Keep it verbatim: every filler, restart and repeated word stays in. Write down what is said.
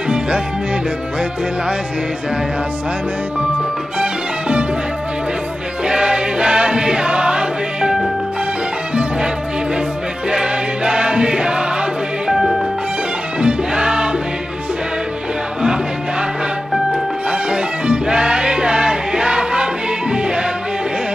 تحمي الكويت العزيزة يا صمد. نبدي باسمك يا إلهي يا عظيم، نبدي باسمك يا إلهي يا عظيم، يا عظيم الشان يا واحد أحد أحد. يا إلهي يا حبيبي يا كريم.